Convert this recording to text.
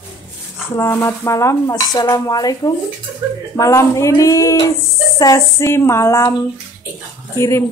Selamat malam, assalamualaikum. Malam ini sesi malam kirim.